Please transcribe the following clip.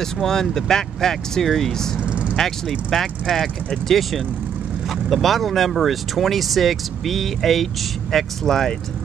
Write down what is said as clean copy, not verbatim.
This one, the Backpack Series, actually Backpack Edition. The model number is 26BH Xlite.